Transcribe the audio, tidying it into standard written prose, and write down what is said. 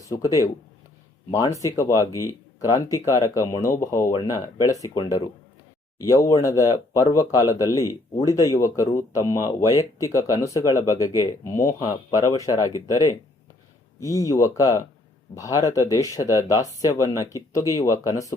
ಸುಖದೇವ್ ಮಾನಸಿಕವಾಗಿ ಕ್ರಾಂತಿಕಾರಕ ಮನೋಭಾವವನ್ನು ಬೆಳೆಸಿಕೊಂಡರು. ಯೌವನದ ಪರ್ವಕಾಲದಲ್ಲಿ ಉಳಿದ ಯುವಕರು ತಮ್ಮ ವೈಯಕ್ತಿಕ ಕನಸುಗಳ ಬಗೆಗೆ ಮೋಹ ಪರವಶರಾಗಿದ್ದರೆ, ಈ ಯುವಕ ಭಾರತ ದೇಶದ ದಾಸ್ಯವನ್ನು ಕಿತ್ತೊಗೆಯುವ ಕನಸು.